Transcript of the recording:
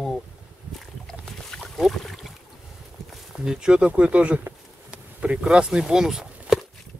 Оп. Ничего такое тоже. Прекрасный бонус.